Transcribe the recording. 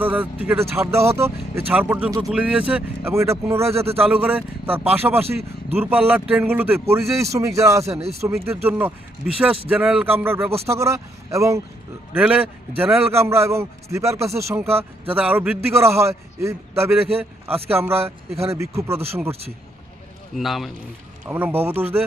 টিকিটে ছাড় দেওয়া হতো, এই ছাড় পর্যন্ত তুলে দিয়েছে এবং এটা পুনরায় যাতে চালু করে। তার পাশাপাশি দূরপাল্লার ট্রেনগুলোতে পরিযায়ী শ্রমিক যারা আছেন, এই শ্রমিকদের জন্য বিশেষ জেনারেল কামরার ব্যবস্থা করা এবং রেলে জেনারেল কামরা এবং স্লিপার ক্লাসের সংখ্যা যাতে আরও বৃদ্ধি করা হয়, এই দাবি রেখে আজকে আমরা এখানে বিক্ষোভ প্রদর্শন করছি। নাম? আমার নাম ভবতোষ দে।